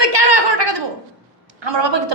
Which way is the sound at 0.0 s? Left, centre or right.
Right.